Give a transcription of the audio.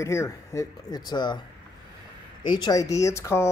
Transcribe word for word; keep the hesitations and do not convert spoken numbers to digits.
Here, it, it's a H I D it's called.